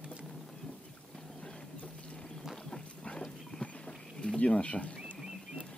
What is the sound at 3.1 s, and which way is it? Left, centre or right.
Clip-clop, left.